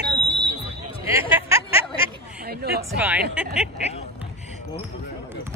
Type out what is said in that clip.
I know. It's fine.